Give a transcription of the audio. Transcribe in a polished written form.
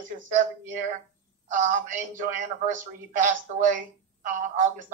His 7-year angel anniversary. He passed away on August.